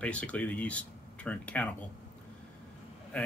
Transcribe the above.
Basically, the yeast turned cannibal.